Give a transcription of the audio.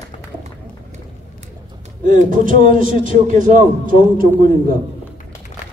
네, 부천시 체육회장 정종근입니다.